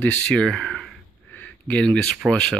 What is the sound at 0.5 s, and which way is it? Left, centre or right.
Speech, centre.